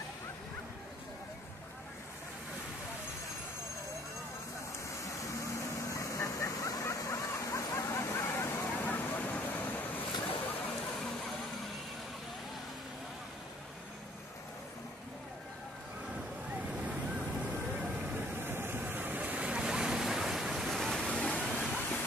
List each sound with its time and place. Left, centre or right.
4.9 s vehicle: left
18.3 s waves: right; by 21.1 s centre
21.1 s waterfall: centre
21.5 s a sound: centre